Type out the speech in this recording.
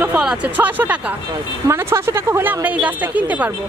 ফল আছে 600 টাকা, মানে 600 টাকা হলে আমরা এই গাছটা কিনতে পারবো।